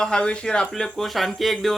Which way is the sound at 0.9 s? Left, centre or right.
Centre.